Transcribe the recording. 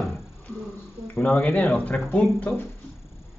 Una vez que tiene los tres puntos,